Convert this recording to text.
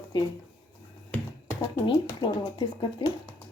ते. ताका मी फ्लोर वतीस करते.